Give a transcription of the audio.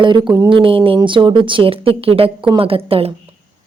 ഒരു കുഞ്ഞിനെ നെഞ്ചോടു ചേർത്തിക്കിടക്കുമകത്തളം.